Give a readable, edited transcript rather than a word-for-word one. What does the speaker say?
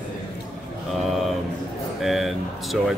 And so I